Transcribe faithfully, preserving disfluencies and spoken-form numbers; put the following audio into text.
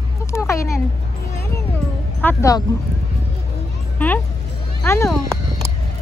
Gusto mo kainin? I don't know. Hot dog. Hmm? Ano?